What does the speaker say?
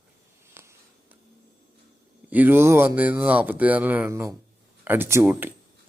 20 പന്തിൽ നിന്ന് 44 റണ്ണും അടിച്ചുകൂട്ടി.